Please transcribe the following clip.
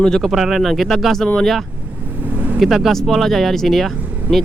Menuju ke Pererenan. Kita gas teman-teman ya. Kita gaspol aja ya di sini ya. Ini